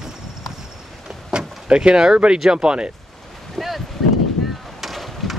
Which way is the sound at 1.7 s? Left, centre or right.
Right.